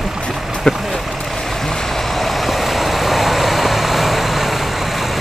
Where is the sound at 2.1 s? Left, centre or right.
Centre.